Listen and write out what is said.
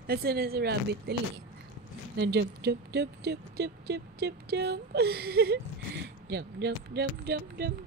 Asan na si Rabbit? Dali. Na jump, jump, jump, jump, jump, jump, jump, jump. Jump, jump, jump, jump, jump.